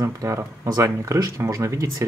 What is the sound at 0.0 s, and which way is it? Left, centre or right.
Speech, right.